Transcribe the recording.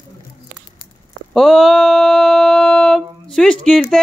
ॐ स्विष्टकीर्ते।